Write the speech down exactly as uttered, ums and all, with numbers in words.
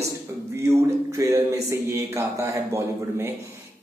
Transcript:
Viewed trailer में से ये एक आता है बॉलीवुड में।